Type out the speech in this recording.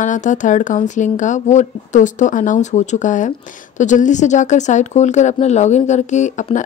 आना था third counselling का, वो दोस्तों अनाउंस हो चुका है। तो जल्दी से जाकर साइट खोलकर अपना लॉगिन करके अपना